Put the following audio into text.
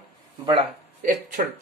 बड़ा है, एक छोड़।